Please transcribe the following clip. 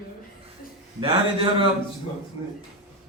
Devam ediyorum.